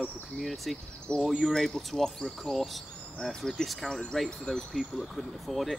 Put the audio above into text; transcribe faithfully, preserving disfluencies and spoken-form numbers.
Local community, or you were able to offer a course uh, for a discounted rate for those people that couldn't afford it.